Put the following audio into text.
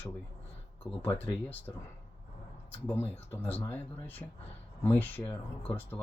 Почали колупати реєстр. Бо ми, хто не знає, до речі, ми ще користувалися.